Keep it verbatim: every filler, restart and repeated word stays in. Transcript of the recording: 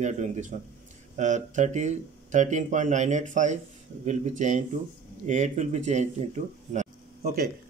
We are doing this one. Uh, thirty, thirteen point nine eight five will be changed to eight will be changed into nine. Okay.